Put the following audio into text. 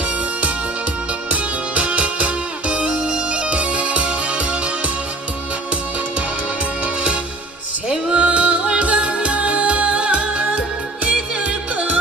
세월 가면 잊을.